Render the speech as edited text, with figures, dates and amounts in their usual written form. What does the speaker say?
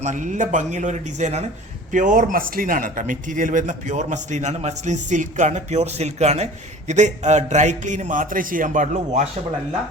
നല്ല ഭംഗിയുള്ള ഒരു ഡിസൈനാണ്. പ്യുവർ മസ്ലിനാണ് കേട്ടോ. മെറ്റീരിയൽ വരുന്ന പ്യുവർ മസ്ലിനാണ്. Muslin സിൽക്കാണ്, pure സിൽക്കാണ്. ഇത് ഡ്രൈ ക്ലീൻ മാത്രമേ ചെയ്യാൻ പാടുള്ളൂ, വാഷബിൾ അല്ല.